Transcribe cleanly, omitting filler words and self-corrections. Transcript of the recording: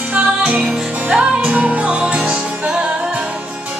Time, and I go on and shiver.